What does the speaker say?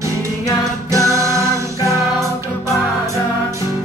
Ingatkan kau kepada.